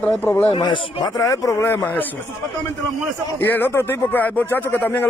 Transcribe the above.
Traer problemas eso. Va a traer problemas eso. Y el otro tipo, el muchacho que también.